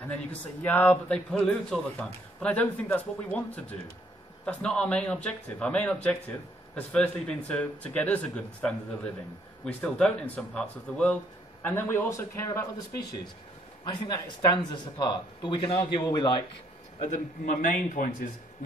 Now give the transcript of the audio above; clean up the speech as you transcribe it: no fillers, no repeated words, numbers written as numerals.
And then you can say, yeah, but they pollute all the time. But I don't think that's what we want to do. That's not our main objective. Our main objective has firstly been to get us a good standard of living. We still don't in some parts of the world. And then we also care about other species. I think that stands us apart. But we can argue all we like. My main point is